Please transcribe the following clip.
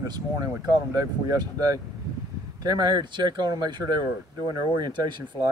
This morning, we caught them the day before yesterday. Came out here to check on them, make sure they were doing their orientation flight.